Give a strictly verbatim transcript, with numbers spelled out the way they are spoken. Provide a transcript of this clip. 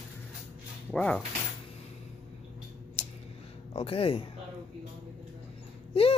Wow. Okay. I thought it would be longer than that. Yeah.